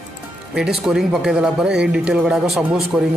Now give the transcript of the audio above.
ଏଇଠି ସ୍କୋରିଂ ପକାଇଦେଲା ପରେ ଏଇ ଡିଟେଲ୍ ଗୁଡ଼ାକ ସବୁ ସ୍କୋରିଂ।